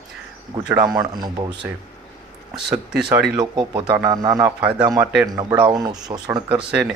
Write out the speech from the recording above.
ગૂંચળામણ અનુભવશે. શક્તિશાળી લોકો પોતાના નાના ફાયદા માટે નબળાઓનું શોષણ કરશે.